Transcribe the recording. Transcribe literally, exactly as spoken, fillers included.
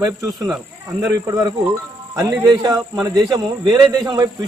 వైపు చూస్తున్నారు అందరూ. ఇప్పటి వరకు అన్ని దేశ మన దేశము వేరే దేశం వైపు.